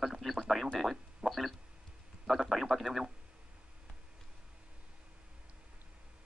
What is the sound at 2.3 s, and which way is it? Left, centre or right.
Speech, centre.